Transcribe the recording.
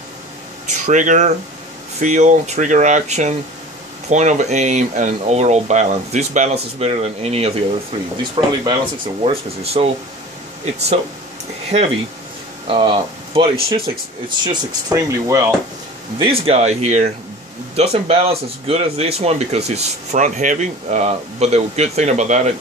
Trigger feel, trigger action, point of aim, and overall balance. This balance is better than any of the other three. This probably balances the worst because it's so heavy, but it shoots extremely well. This guy here doesn't balance as good as this one because it's front heavy, but the good thing about that